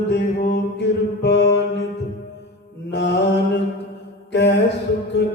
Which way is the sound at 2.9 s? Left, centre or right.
Left.